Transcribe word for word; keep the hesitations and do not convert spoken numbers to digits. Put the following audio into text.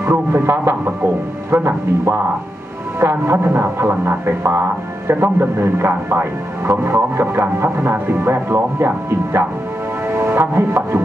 โรงไฟฟ้าบางปะกงตระหนักดีว่าการพัฒนาพลังงานไฟฟ้าจะต้องดำเนินการไปพร้อมๆกับการพัฒนาสิ่งแวดล้อมอย่างจริงจัง ทำให้ปัจจุ